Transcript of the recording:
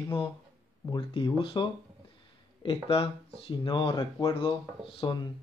Multiuso. Esta, si no recuerdo, son